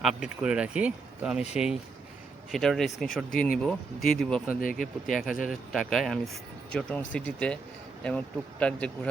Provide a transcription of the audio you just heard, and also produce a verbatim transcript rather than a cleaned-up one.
Update করে রাখি। তো আমি সেই সেটার স্ক্রিনশট দিয়ে নিব, দিয়ে দিব আপনাদেরকে। প্রতি এক হাজারের টাকায় আমি চট্টগ্রাম সিটিতে এবং টুকটাক যে ঘোরা।